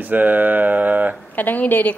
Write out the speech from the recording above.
Kadang ide-ide.